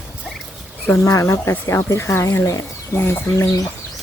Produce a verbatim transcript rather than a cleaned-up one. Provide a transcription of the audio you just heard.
ส่วนมากเราก็สิเอาไปขายหั้นแหละใหญ่ส่ำหนึ่ง.